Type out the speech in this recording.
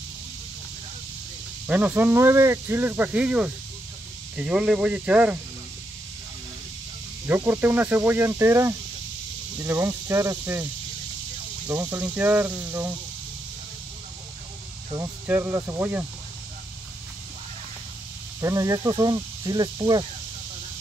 Bueno, son 9 chiles guajillos que yo le voy a echar. Yo corté una cebolla entera y le vamos a echar lo vamos a limpiar, le vamos a echar la cebolla. Bueno, y estos son chiles púas.